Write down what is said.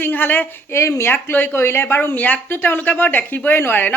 সিংহালে এই মিয়াক লৈ কৰিলে। বাৰু মিয়াকতো তেওঁলোকে বাৰু দেখিবই নোৱাৰে ন।